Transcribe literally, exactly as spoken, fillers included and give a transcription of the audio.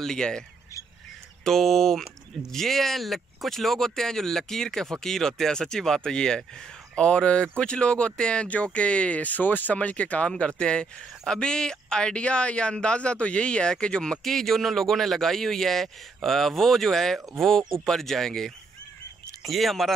लिया है। तो ये है, कुछ लोग होते हैं जो लकीर के फ़कीर होते हैं, सच्ची बात तो ये है, और कुछ लोग होते हैं जो कि सोच समझ के काम करते हैं। अभी आइडिया या अंदाज़ा तो यही है कि जो मक्की जो उन लोगों ने लगाई हुई है वो जो है वो ऊपर जाएंगे। ये हमारा।